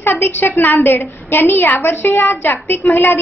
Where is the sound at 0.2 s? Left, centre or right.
Left.